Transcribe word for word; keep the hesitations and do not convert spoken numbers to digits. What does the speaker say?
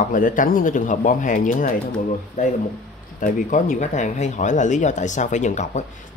Là để tránh những cái trường hợp bom hàng như thế này thôi mọi người. Đây là một, tại vì có nhiều khách hàng hay hỏi là lý do tại sao phải nhận cọc ấy.